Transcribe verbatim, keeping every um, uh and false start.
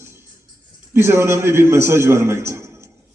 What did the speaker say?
Bize önemli bir mesaj vermekte.